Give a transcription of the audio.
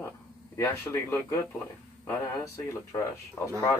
You actually look good playing. I didn't see you look trash. I was proud.